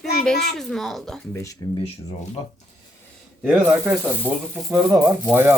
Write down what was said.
1500 mü oldu? 5500 oldu. Evet arkadaşlar, bozuklukları da var. Bayağı.